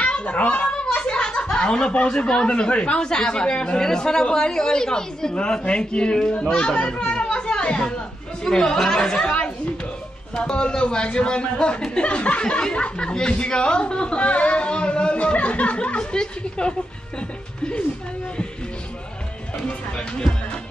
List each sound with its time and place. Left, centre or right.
0.0 s a child's voice: left
0.9 s snicker: left
2.4 s a man's voice: left
5.3 s a man's voice: left
6.5 s chatter: left
8.5 s speech: centre
10.3 s a man's voice: left